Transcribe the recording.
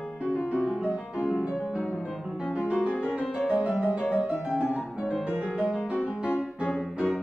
(no speech)